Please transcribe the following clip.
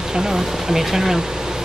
Turn around. I mean, turn around.